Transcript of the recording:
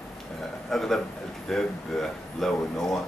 أغلب الكتاب لو إن هو.